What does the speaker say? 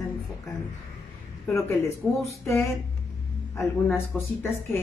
Enfocando. Espero que les guste algunas cositas que